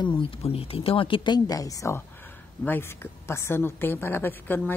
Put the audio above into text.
Muito bonita. Então, aqui tem 10, ó. Vai passando o tempo, ela vai ficando mais.